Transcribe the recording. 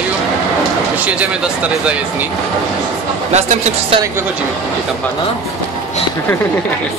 Już jedziemy do starej zajezdni. Następny przystanek wychodzimy. Witam pana.